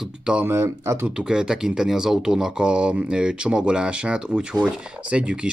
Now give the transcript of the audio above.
Át tudtuk tekinteni az autónak a csomagolását, úgyhogy szedjük is.